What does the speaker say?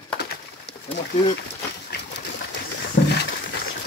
Jag måste ju.